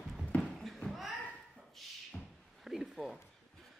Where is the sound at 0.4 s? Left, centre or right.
Centre.